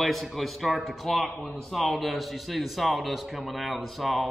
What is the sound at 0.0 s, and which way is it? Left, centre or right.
Speech, centre.